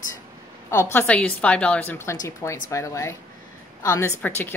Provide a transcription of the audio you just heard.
Oh, plus I used $5 in Plenti points, by the way, on this particular.